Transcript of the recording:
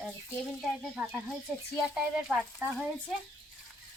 Table টাইপের পাতা হয়েছে, চেয়ার টাইপের পাতা হয়েছে।